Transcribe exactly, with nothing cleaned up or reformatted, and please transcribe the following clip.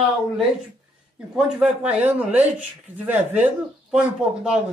O leite, enquanto estiver coalhando o leite, que estiver vendo, põe um pouco d'água.